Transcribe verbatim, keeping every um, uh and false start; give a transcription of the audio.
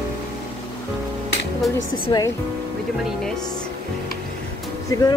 Well, this this way. Medyo malinis. Siguro.